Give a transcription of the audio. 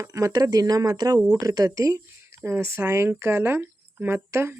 ಮಾತ್ರ ದಿನ ಮಾತ್ರ ಊಟ ಇರ್ತೈತಿ ಸಾಯಂಕಾಲ ಮತ್ತು.